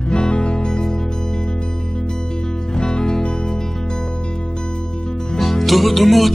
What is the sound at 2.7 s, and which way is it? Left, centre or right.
Music, left.